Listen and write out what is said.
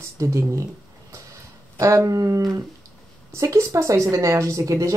De déni. Ce qui se passe avec cette énergie, c'est que déjà,